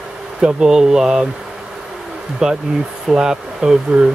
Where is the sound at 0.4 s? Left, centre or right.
Centre.